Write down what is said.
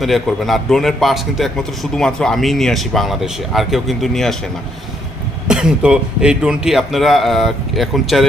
ইয়ে করবেন। আর ড্রোনের পার্টস কিন্তু একমাত্র শুধুমাত্র আমিই নিয়ে আসি বাংলাদেশে, আর কেউ কিন্তু নিয়ে আসে না। তো এই ড্রোনটি আপনারা এখন চাইলে।